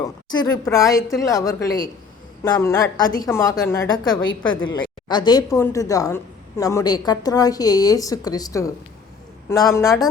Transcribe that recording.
சிறு பிராயத்தில் அவர்களை நாம் அதிகமாக நடக்க வைப்பதில்லை. அதே போன்றுதான் நம்முடைய கர்த்தராகிய இயேசு கிறிஸ்து நாம்.